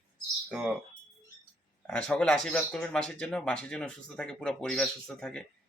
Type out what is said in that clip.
তো সকলে আশীর্বাদ করবেন মাসির জন্য, মাসির জন্য সুস্থ থাকে, পুরো পরিবার সুস্থ থাকে।